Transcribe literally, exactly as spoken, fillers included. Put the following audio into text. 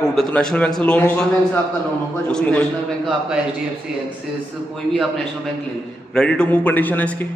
तो national bank से loan होगा? नेशनल बैंक से आपका लोन होगा, जो भी नेशनल बैंक का आपका H D F C, axis, कोई भी आप नेशनल बैंक ले लीजिए। Ready to move condition है इसकी?